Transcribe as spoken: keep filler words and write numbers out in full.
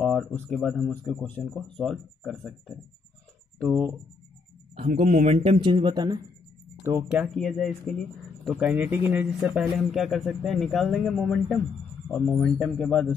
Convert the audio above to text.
और उसके बाद हम उसके क्वेश्चन को सॉल्व कर सकते हैं। तो हमको मोमेंटम चेंज बताना है, तो क्या किया जाए इसके लिए? तो काइनेटिक एनर्जी से पहले हम क्या कर सकते हैं, निकाल देंगे मोमेंटम, और मोमेंटम के बाद।